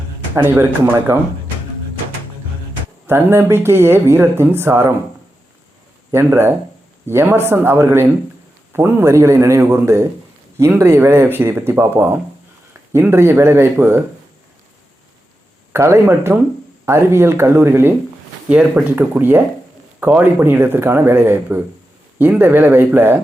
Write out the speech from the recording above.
அனைவருக்கும் வணக்கம். தன்னம்பிக்கையே வீரத்தின் சாரம் என்ற எமர்சன் அவர்களின் பொன் வரிகளை நினைவு கூர்ந்து இன்றைய வேலைவாய்ப்பு செய்தியை பற்றி பார்ப்போம். இன்றைய வேலைவாய்ப்பு கலை மற்றும் அறிவியல் கல்லூரிகளில் ஏற்பட்டிருக்கக்கூடிய காலி பணியிடத்திற்கான வேலைவாய்ப்பு. இந்த வேலைவாய்ப்பில்.